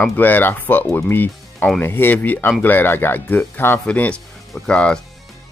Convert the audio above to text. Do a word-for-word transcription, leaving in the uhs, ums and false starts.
I'm glad I fuck with me on the heavy. I'm glad I got good confidence because